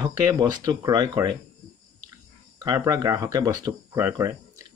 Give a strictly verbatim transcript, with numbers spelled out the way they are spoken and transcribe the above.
গ্ৰাহকে বস্তু ক্ৰয় কৰে। কাৰ পৰা গ্ৰাহকে বস্তু ক্ৰয় কৰে?